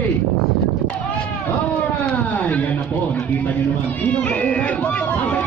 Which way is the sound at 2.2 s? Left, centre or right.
Left.